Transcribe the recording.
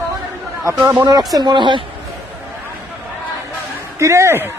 আপনারা মনে রাখছেন মনে হয়। কিরে?